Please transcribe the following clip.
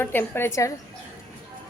Temperature.